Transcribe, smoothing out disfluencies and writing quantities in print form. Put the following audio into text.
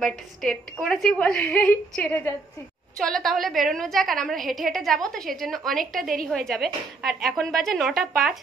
But straight করেছি বলেই ছেড়ে যাচ্ছি। চলো তাহলে বেরোনো যাক, আর আমরা হেঁটে হেঁটে যাবো তো সেই জন্য অনেকটা দেরি হয়ে যাবে। আর এখন বাজে 9:05।